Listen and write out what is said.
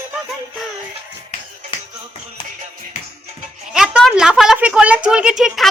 এত লাফালাফি করলে চুল কি ঠিক?